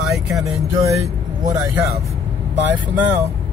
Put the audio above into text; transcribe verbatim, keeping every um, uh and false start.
I can enjoy what I have. Bye for now.